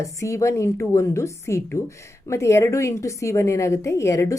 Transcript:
C1 into 1 C2, ಮತ್ತು 2 into C1 ಏನಾಗುತ್ತೆ? ಎರಡು.